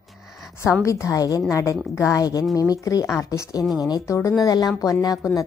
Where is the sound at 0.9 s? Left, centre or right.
Left.